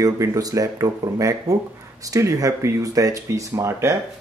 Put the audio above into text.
Your Windows laptop or MacBook, still you have to use the HP Smart app.